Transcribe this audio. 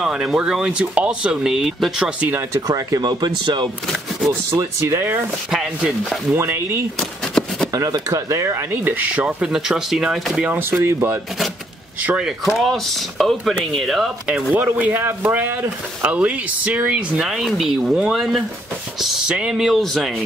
And we're going to also need the trusty knife to crack him open, so a little slitsy there. Patented 180. Another cut there. I need to sharpen the trusty knife, to be honest with you, but straight across, opening it up, and what do we have, Brad? Elite Series 91, Samuel Zayn.